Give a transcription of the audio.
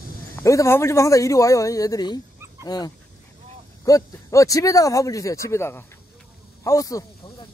여기서 밥을 주면 항상 이리 와요, 애들이. 집에다가 밥을 주세요, 집에다가. 하우스.